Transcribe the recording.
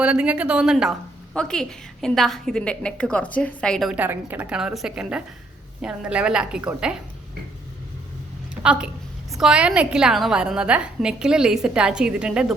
പോലെ നിങ്ങൾക്ക് തോന്നുന്നുണ്ടോ? ഓക്കെ, എന്താ ഇതിന്റെ നെക്ക് കുറച്ച് സൈഡോട്ട് ഇറങ്ങി കിടക്കണം. ഒരു സെക്കൻഡ്, ഞാനൊന്ന് ലെവലാക്കിക്കോട്ടെ. ഓക്കെ, സ്ക്വയർ നെക്കിലാണ് വരുന്നത്. നെക്കിൽ ലേസ് അറ്റാച്ച് ചെയ്തിട്ടുണ്ട്.